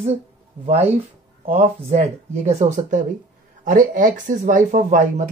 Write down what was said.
Wife of Z, ये कैसे हो सकता है भाई? अरे X is wife of Y, मतलब।